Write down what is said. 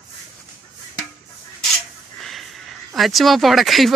அச்சுமாப்பாவோட கை.